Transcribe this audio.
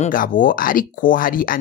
Ngabo, ariko hari.